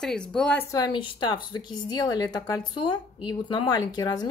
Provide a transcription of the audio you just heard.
Сбылась твоя мечта, все-таки сделали это кольцо, и вот на маленький размер.